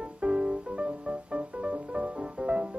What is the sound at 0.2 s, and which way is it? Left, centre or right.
Music, right.